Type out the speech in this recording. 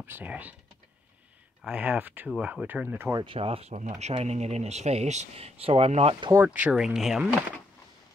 Upstairs. I have to we turn the torch off so I'm not shining it in his face, so I'm not torturing him.